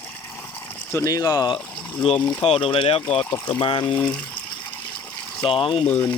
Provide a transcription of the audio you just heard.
ชุดนี้ก็รวมท่อรวมอะไรแล้วก็ตกประมาณ 20,000